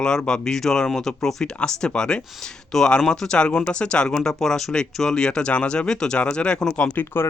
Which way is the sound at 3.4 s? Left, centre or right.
Left.